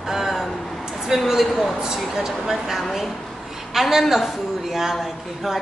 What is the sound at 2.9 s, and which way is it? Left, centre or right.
Speech, centre.